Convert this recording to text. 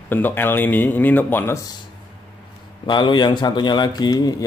Bentuk L ini untuk pones. Lalu yang satunya lagi.